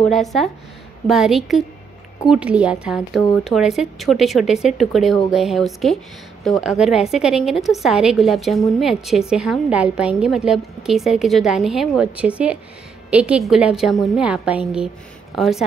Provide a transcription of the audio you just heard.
थोड़ा सा बारीक कूट लिया था, तो थोड़े से छोटे छोटे से टुकड़े हो गए हैं उसके। तो अगर वैसे करेंगे ना तो सारे गुलाब जामुन में अच्छे से हम डाल पाएंगे, मतलब केसर के जो दाने हैं वो अच्छे से एक एक गुलाब जामुन में आ पाएंगे। और